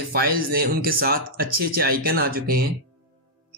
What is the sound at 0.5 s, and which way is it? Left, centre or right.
Speech, right.